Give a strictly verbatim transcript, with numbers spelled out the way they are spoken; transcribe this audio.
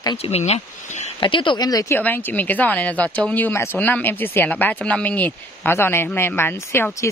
Các anh chị mình nhé. Và tiếp tục em giới thiệu với anh chị mình cái giò này là giò trâu như mã số năm, em chia sẻ là ba trăm năm mươi nghìn. Đó, giò này hôm nay em bán sale chia.